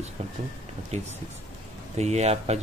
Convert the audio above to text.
Equal to 36। तो ये आपका।